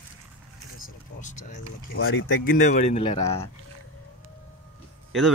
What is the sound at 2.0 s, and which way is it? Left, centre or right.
Speech, left.